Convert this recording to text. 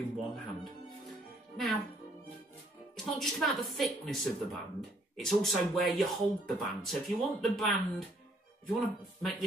In one hand. Now, it's not just about the thickness of the band, it's also where you hold the band. So if you want the band, if you want to make